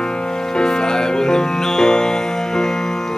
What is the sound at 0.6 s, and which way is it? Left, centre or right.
Music, left.